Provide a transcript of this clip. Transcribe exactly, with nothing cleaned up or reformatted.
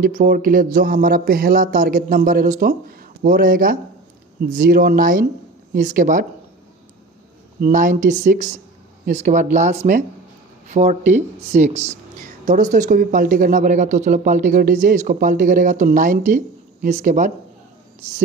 Four के लिए जो हमारा पहला टारगेट नंबर है दोस्तों वो रहेगा जीरो नाइन, इसके बाद नाइन्टी सिक्स, इसके बाद लास्ट में फोर्टी सिक्स। तो दोस्तों इसको भी पाल्टी करना पड़ेगा, तो चलो पाल्टी कर दीजिए। इसको पाल्टी करेगा तो नाइन्टी, इसके बाद।